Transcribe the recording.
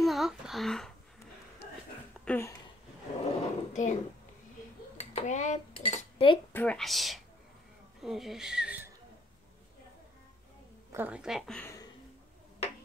Off. Then grab this big brush and just go like that.